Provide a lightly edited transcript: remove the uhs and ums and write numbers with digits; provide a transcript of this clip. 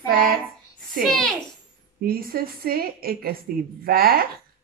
Vers 6. Jesus sê, ek is die weg,